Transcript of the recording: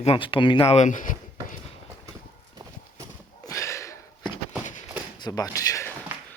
Wam wspominałem. Zobaczcie.